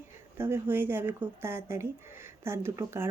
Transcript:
তবে হয়ে যাবে খুব তাড়াতাড়ি। তার দুটো কারণ।